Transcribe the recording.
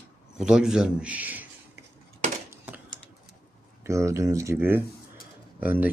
Bu da güzelmiş. Gördüğünüz gibi öndeki.